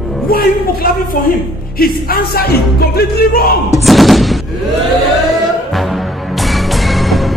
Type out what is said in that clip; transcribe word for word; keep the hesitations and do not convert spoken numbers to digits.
Why are you people clapping for him? His answer is completely wrong.